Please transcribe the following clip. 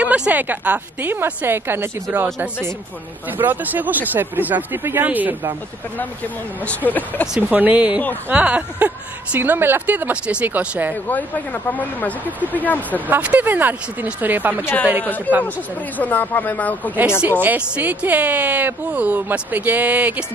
Αυτή μας έκανε την πρόταση. Την πρόταση εγώ σας έπριζα. Αυτή είπε για Άμστερνταμ. Ότι περνάμε και μόνοι μας ωραία. Συμφωνεί. Α, συγγνώμη, αλλά αυτή δεν μας ξεσήκωσε. Εγώ είπα για να πάμε όλοι μαζί και αυτή είπε για Άμστερνταμ. Αυτή δεν άρχισε την ιστορία, πάμε εξωτερικό και πάμε Εγώ σας πρίζω να πάμε οικογενειακό. Εσύ και πού μας και στην